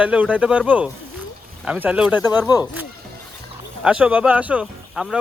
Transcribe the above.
চাইলে উঠাইতে পারবো? আমি চাইলে উঠাইতে পারবো? আসো বাবা আসো, আমরা।